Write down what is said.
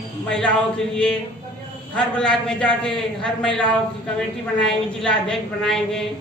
महिलाओं के लिए हर ब्लॉक में जाके हर महिलाओं की कमेटी बनाएंगे, जिला अध्यक्ष बनाएंगे।